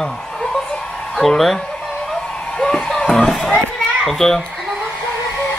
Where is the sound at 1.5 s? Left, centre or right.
Centre.